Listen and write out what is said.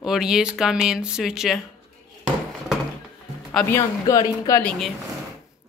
और ये इसका मेन स्विच है। अभी हम गाड़ी निकालेंगे।